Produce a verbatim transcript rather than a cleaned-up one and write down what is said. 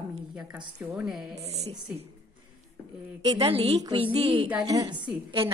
Famiglia Castione, Sì. sì. E, E da lì, quindi, così, da lì, sì. eh, È.